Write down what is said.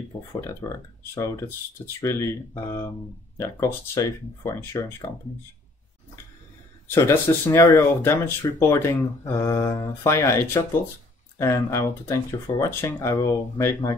People for that work. So that's really cost saving for insurance companies. So that's the scenario of damage reporting via a chatbot. And I want to thank you for watching. I will make my